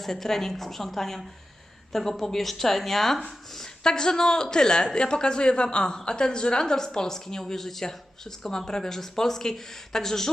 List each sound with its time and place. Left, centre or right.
0.0 s speech: centre
3.6 s speech: centre